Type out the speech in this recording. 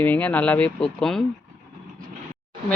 வைங்க, நல்லாவே பூக்கும்.